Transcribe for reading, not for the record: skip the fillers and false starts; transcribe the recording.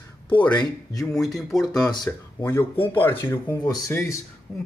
porém de muita importância, onde eu compartilho com vocês um